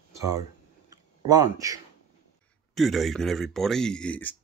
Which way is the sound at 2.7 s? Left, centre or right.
Centre.